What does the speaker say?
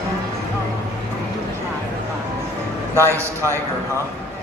Nice tiger, huh?